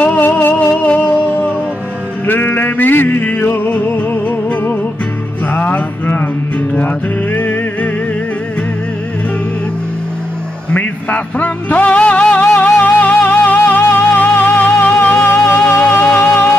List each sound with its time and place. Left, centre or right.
0.0 s music: left
2.2 s a sound: left
3.5 s music: left
7.3 s music: left
10.7 s music: left
12.5 s music: left